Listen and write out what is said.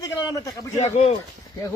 গেলাম আমরা টাকা বুঝে। গো।